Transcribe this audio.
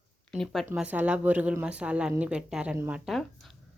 నిప్పటి మసాలా, బొరుగుల మసాలా అన్నీ పెట్టారనమాట.